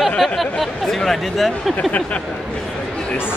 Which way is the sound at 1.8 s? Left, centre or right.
Left.